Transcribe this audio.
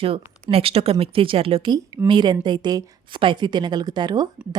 Next ఒక mixie జార్లోకి మీరెంతైతే spicy తినగలుగుతారో.